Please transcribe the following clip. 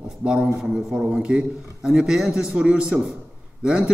of borrowing from your 401k, and you pay interest for yourself. The interest